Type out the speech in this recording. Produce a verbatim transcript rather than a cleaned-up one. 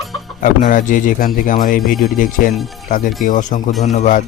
আপনারা যে যেখান থেকে আমার এই ভিডিওটি দেখছেন, তাদেরকে অসংখ্য ধন্যবাদ।